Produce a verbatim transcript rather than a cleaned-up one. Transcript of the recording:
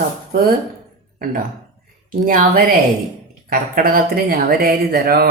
Cup ഉണ്ടോ? ഞവരരി, കർക്കിടകത്തിന് ഞവരരി ധാരാളം.